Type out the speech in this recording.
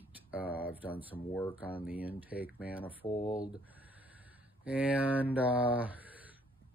I've done some work on the intake manifold, and